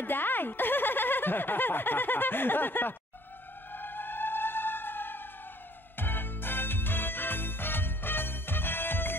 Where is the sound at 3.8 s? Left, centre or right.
Left.